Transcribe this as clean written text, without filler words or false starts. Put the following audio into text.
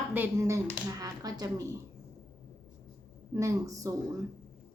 เด่น1นะคะ ก็จะมี 10